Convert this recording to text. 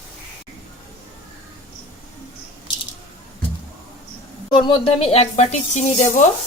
ওর মধ্যে আমি 1 বাটি চিনি দেব।